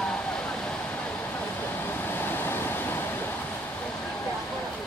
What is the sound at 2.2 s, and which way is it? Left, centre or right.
Waves, left.